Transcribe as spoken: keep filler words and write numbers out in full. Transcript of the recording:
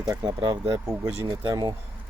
Tak naprawdę pół godziny temu.